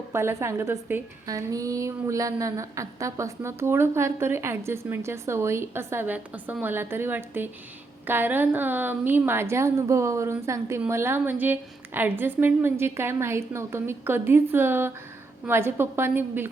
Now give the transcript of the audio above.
पप्पाला सांगत असते. आणि मुलांना ना आत्तापासनं थोडंफार तरी ॲडजस्टमेंटच्या सवयी असाव्यात असं मला तरी वाटते. कारण मी माझ्या अनुभवावरून सांगते, मला म्हणजे ॲडजस्टमेंट म्हणजे काय माहीत नव्हतं. मी कधीच माझ्या पप्पांनी.